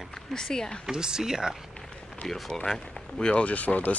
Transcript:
Lucia. Lucia. Beautiful, right? We all just rode this.